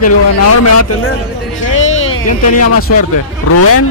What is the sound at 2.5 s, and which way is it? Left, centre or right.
A man's voice, left.